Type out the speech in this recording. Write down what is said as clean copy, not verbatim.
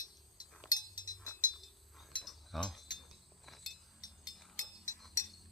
เอา